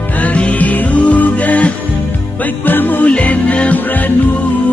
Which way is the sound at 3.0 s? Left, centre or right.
Left.